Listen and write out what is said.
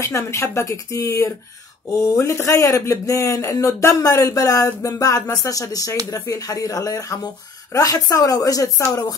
نحن بنحبك كتير، واللي تغير بلبنان انه تدمر البلد من بعد ما استشهد الشهيد رفيق الحريري الله يرحمه، راحت ثورة واجت ثورة.